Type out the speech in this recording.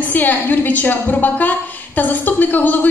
Олексія Юрійовича Бурбака та заступника голови.